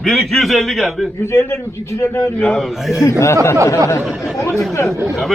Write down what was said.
1250 geldi. 150 dedim, 250 demedim ya. O mu çıktı? Ya.